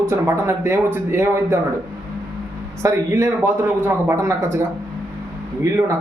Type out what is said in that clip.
కూర్చొని బటన్ నొక్కితే ఏమొచ్చింది, ఏమైద్ది అన్నాడు. సరే వీళ్ళైనా బాత్రూంలో కూర్చొని ఒక బటన్ నక్కచ్చుగా, వీళ్ళు.